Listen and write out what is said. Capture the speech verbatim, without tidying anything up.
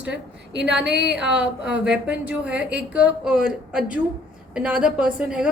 ہے۔ ایہناں نے ویپن جو ہے، اک ا، اجو ناں دا پرسن ہیگا۔